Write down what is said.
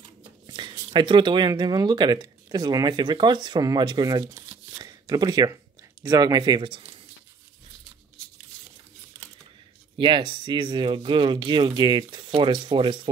I threw it away and didn't even look at it. This is one of my favorite cards from Magic Arena. I'm gonna put it here. These are like my favorites. Yes, he's a good Guildgate, Forest.